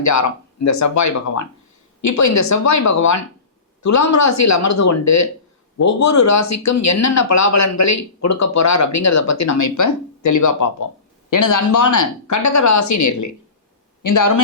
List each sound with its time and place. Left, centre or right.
0.0 s speech: left